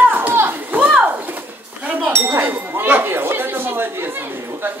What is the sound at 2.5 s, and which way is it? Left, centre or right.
Chatter, right.